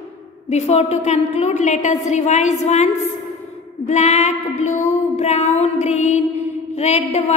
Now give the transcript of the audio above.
Before to conclude, let us revise once. Black, blue, brown, green, red,